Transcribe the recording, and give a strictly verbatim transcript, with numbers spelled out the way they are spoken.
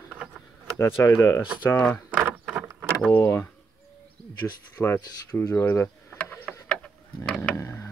That's either a star or just flat screwdriver. Uh,